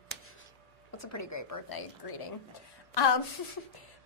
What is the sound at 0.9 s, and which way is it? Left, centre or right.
Speech, left.